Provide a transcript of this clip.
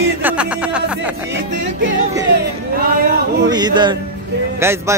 Guys, bye.